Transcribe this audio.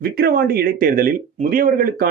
விக்கிரவாண்டி இடைத்தேர்தலில் முதியவர்களுக்கான